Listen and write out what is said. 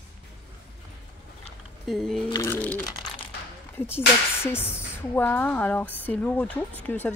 Les petits accessoires, alors c'est le retour, parce que ça